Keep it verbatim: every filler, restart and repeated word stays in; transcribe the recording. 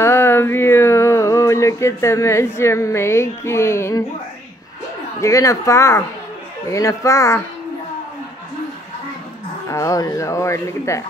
Love you. Look at the mess you're making. You're gonna fall. You're gonna fall. Oh, Lord, look at that.